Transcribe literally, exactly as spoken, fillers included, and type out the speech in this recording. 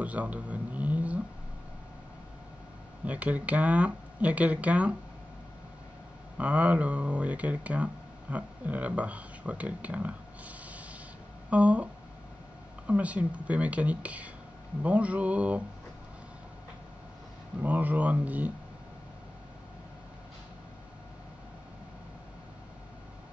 Beaux-Arts de Venise. Il y a quelqu'un? Il y a quelqu'un? Allô, il y a quelqu'un? Ah, là-bas, je vois quelqu'un là. Oh, ah, mais c'est une poupée mécanique. Bonjour. Bonjour Andy.